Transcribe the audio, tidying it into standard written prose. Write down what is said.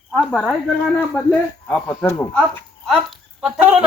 આ ભરાઈ કરવાના બદલે આ પથ્થરનું આ પથ્થરો.